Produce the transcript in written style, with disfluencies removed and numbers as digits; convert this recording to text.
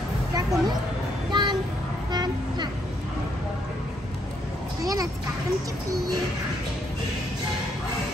Done, done, done. I'm gonna stack some chippies.